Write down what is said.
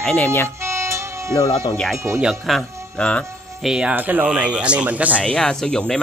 Anh em nha. Lô loa toàn giải của Nhật ha. Đó. Thì cái lô này anh em mình có thể sử dụng để.